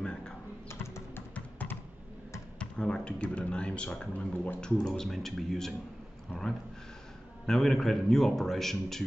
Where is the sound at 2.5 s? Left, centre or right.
Centre.